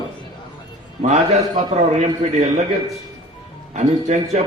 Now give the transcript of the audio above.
माझ्याच पत्रावर MPDL लगेच आणि त्यांच्या.